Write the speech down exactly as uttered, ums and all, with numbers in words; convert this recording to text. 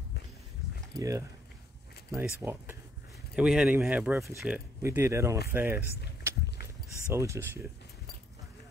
Yeah, nice walk. And we hadn't even had breakfast yet. We did that on a fast. Soldier shit.